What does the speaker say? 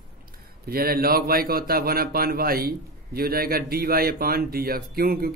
तो जैसे log Y का होता है 1 अपान वाई, ये हो जाएगा dy upon dx। क्यों? क्योंकि।